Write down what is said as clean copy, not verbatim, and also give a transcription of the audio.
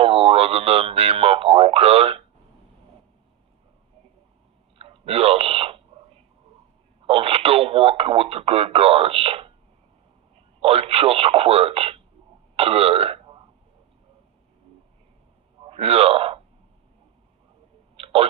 As an NB member, okay? Yes. I'm still working with the good guys. I just quit today. Yeah. I